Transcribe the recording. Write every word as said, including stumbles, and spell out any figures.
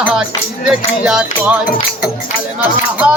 কি দেখিয়া কয়, কালেমা।